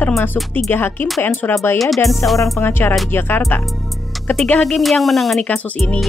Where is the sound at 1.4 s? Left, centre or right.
Left.